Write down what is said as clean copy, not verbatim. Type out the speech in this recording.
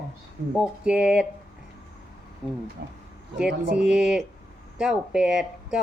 67 74 98